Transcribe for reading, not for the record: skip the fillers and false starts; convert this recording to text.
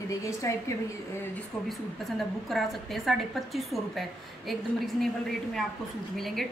देखिए इस टाइप के भी जिसको भी सूट पसंद है बुक करा सकते हैं। 2550 रुपये एकदम रीजनेबल रेट में आपको सूट मिलेंगे।